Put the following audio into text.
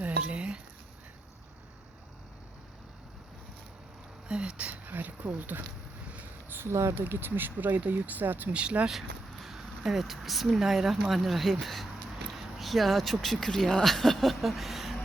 Böyle. Evet, harika oldu. Sular da gitmiş, burayı da yükseltmişler. Evet, Bismillahirrahmanirrahim. Ya çok şükür ya.